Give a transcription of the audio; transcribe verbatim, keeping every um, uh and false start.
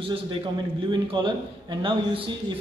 They come in blue in color, and now you see if